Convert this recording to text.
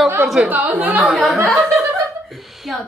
ऊपर से। क्या?